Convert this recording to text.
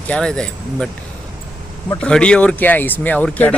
क्या रहता है? बट मटर. खड़ी और क्या है इसमें और क्या?